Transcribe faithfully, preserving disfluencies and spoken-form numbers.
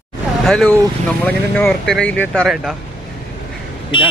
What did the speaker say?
Hello, നമ്മളങ്ങനെ north railway എത്താറേട്ടാ. ഇതാണ്.